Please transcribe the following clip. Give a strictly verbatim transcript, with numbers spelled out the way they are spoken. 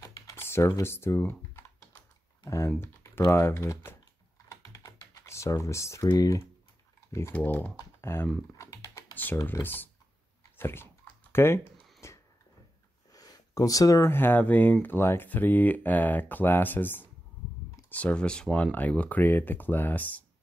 service two, and private service three equal m service three. Okay. Consider having like three uh, classes. Service one, I will create the class.